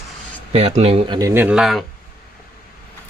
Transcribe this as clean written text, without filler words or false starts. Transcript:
81อันนี้เน้นล่าง